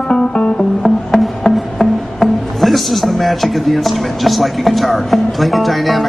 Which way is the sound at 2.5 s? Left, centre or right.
Centre.